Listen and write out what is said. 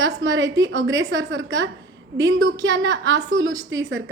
વિકાસમાં રહેતી અગ્રેસર સરકાર, દીન દુખિયાના આંસુ લૂછતી સરકાર.